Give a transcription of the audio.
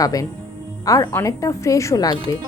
পাবেন আর অনেকটা ফ্রেশও লাগবে।